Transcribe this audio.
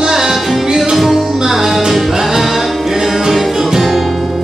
Like a mule, mighty Pike County coal.